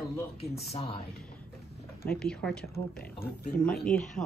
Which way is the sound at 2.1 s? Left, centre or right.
Centre.